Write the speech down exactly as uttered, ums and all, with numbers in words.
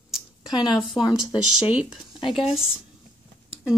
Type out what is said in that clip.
Kind of formed the shape, I guess. And